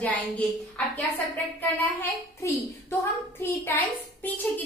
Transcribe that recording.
जाएंगे। अब क्या सब्ट्रैक्ट करना है? 3, तो हम 3 टाइम्स पीछे की।